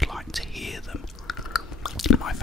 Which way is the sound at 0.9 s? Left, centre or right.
Left.